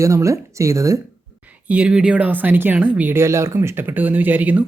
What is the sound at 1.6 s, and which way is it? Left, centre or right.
Speech, centre.